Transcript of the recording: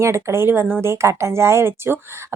അടുക്കളയിൽ വന്നു, ഇതേ കട്ടൻ ചായ വെച്ചു.